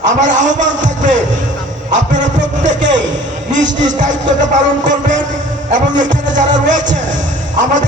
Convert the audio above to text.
আমার আহ্বান থাকবে, আপনারা প্রত্যেকেই নিজ নিজ দায়িত্বটা পালন করবেন এবং এখানে যারা রয়েছেন আমাদের।